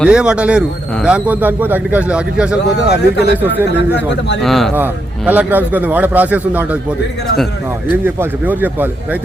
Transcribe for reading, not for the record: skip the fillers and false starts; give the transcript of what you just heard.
ఏమంటలేరు. Bank దానికి పోతే agriculture పోతే ఆ మీదకి వెళ్ళేసి వస్తే మేము చేసాం. కలెక్టర్ ఆఫీస్ పోతే వాడ ప్రాసెస్ ఉందా అంటది పోతే. ఏం చెప్పాలి చెప్పు, ఎవరు చెప్పాలి? రైతు.